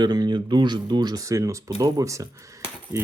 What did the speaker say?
Мені дуже-дуже сильно сподобався.